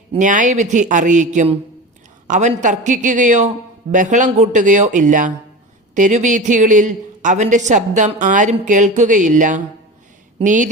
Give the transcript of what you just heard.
ന്യായവിധി അറിയിക്കും. അവൻ തർക്കിക്കുകയോ ബഹളം കൂട്ടുകയോ ഇല്ല. തെരുവീഥികളിൽ അവന്റെ ശബ്ദം ആരും കേൾക്കുകയില്ല. നീതി.